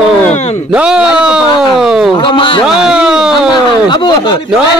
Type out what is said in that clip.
No. Come on. No. Babu. No.